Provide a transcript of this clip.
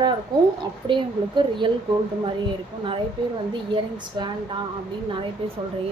இருக்கும். அப்படியே உங்களுக்கு ரியல் கோல்டு மாதிரியே இருக்கும். நிறைய பேர் வந்து இயரிங்ஸ் வேண்டாம் அப்படின்னு நிறைய பேர் சொல்கிறீங்க.